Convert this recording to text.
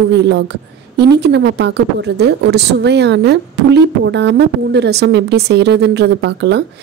Vlog. இன்னைக்கு நம்ம பார்க்க போகிறது ஒரு சுவையான புளி போடாமல் பூண்டு ரசம் எப்படி செய்கிறதுன்றது பார்க்கலாம்.